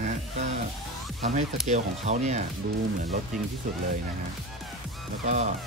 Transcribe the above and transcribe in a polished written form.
ฮะก็ ทำให้สเกลของเขาเนี่ยดูเหมือนรถจริงที่สุดเลยนะฮะ แล้วก็